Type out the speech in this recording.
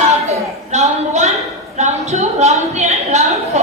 Round 1, round 2, round 3 and round 4.